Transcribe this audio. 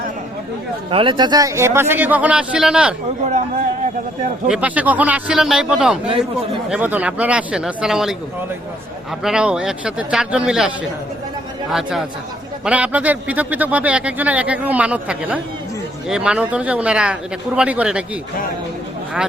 তাহলে চাচা, এ পাশে কি কখনো আসছিলেন? আর এ পাশে কখনো আসছিলেন না? এই প্রথম? এই প্রথম আপনারা আসছেন। আসসালামু আলাইকুম। আপনারাও একসাথে চারজন মিলে আসছেন। আচ্ছা আচ্ছা, মানে আপনাদের পৃথক পৃথক ভাবে এক একজনের এক এক রকম মানত থাকে না? এই মানত অনুযায়ী ওনারা এটা কুরবানি করে নাকি?